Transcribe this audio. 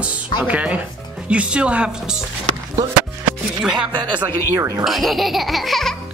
Okay? You still have, look, you have that as like an earring, right?